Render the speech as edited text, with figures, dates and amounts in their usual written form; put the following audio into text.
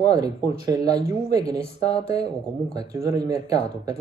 Squadre, poi c'è la Juve che in estate o comunque a chiusura di mercato per